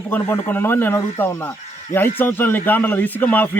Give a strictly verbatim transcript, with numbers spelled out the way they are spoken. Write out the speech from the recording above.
ఒప్పుకొని పండుకున్నాను అని నేను అడుగుతా ఉన్నా. ఈ ఐదు సంవత్సరాలు నీ గాండ్ల ఇసుక మాఫియా.